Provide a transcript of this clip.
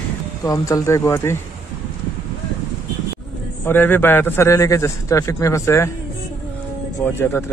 तो हम चलते हैं गुवाहाटी। और ये भी बाहर तो सारे लेके ट्रैफिक में फंसे हैं, बहुत ज़्यादा।